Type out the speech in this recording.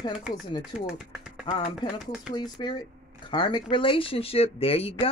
Pentacles and the Two of Pentacles, please, Spirit. Karmic relationship. There you go.